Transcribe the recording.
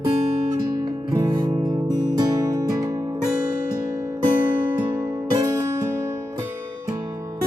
(no speech)